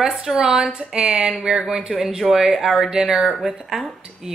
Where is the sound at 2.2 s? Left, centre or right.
Centre.